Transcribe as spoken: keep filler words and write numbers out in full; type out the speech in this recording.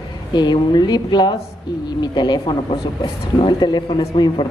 eh, un lip gloss y mi teléfono, por supuesto, ¿no? El teléfono es muy importante.